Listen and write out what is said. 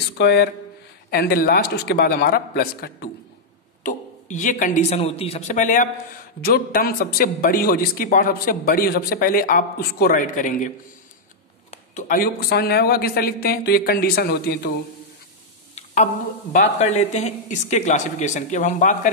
square and then last उसके बाद हमारा प्लस का 2। तो ये कंडीशन होती है। सबसे पहले आप जो टर्म सबसे बड़ी हो, जिसकी पावर सबसे बड़ी हो, सबसे पहले आप उसको राइट करेंगे। तो I hope को समझ में आया होगा किस तरह लिखते हैं। तो ये कंडीशन होती है। तो अब बात कर लेते हैं इसके क्लासिफिकेशन की। अब हम बात करें।